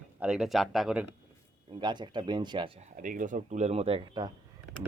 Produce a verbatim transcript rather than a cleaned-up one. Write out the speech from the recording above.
আর এটা চারটা করে গাছ একটা বেঞ্চে আছে। আর এগুলো সব টুলের মতো একটা।